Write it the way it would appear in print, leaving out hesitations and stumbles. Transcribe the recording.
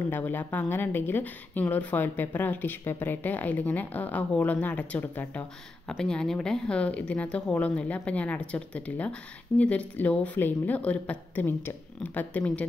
ഉണ്ടാവില്ല. അപ്പോൾ അങ്ങനെ ഉണ്ടെങ്കിൽ നിങ്ങളൊരു ഫോയിൽ പേപ്പറോ ടിഷ്യൂ പേപ്പറായിട്ട് അതിലിങ്ങനെ ആ ഹോളൊന്ന് അടച്ചു കൊടുക്കുക കേട്ടോ. അപ്പം ഞാനിവിടെ ഇതിനകത്ത് ഹോളൊന്നുമില്ല, അപ്പം ഞാൻ അടച്ചു കൊടുത്തിട്ടില്ല. ഇനി ഇതൊരു ലോ ഫ്ലെയിമിൽ ഒരു 10 മിനിറ്റ്.